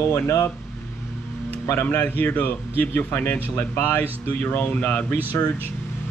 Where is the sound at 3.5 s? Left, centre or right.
Left.